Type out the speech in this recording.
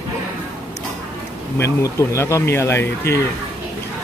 เหมือนหมูตุ๋นแล้วก็มีอะไรที่